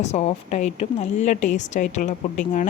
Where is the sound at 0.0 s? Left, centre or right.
Left.